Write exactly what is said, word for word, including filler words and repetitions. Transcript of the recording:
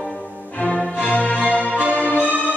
(no speech)